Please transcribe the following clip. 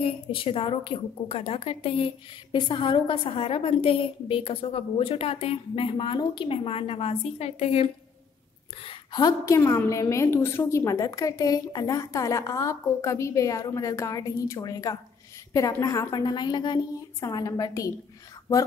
हैं, रिश्तेदारों के हुकूक अदा करते हैं, बेसहारों का सहारा बनते हैं, बेकसों का बोझ उठाते हैं, मेहमानों की मेहमान नवाजी करते हैं, हक के मामले में दूसरों की मदद करते हैं। अल्लाह ताला आपको कभी बेयारो मददगार नहीं छोड़ेगा। फिर आपने हाफ अंडरलाइन लगानी है। सवाल नंबर 3।